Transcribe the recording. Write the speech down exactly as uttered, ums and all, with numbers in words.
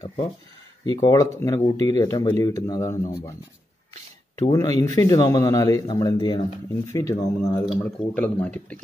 അപ്പോൾ ഈ കോളത്ത് ഇങ്ങനെ കൂട്ടിയിട്ട് ഏറ്റവും വലിയ കിട്ടുന്നതാണ് norm one. Two infinite norm എന്ന് പറഞ്ഞാൽ നമ്മൾ എന്ത് ചെയ്യണം? ഇൻഫിനിറ്റ് നോം എന്ന് പറഞ്ഞാൽ നമ്മൾ കൂട്ടലൊന്ന് മാറ്റി പിടിക്കുക.